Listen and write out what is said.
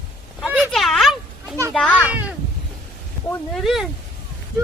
바지장입니다. 오늘은.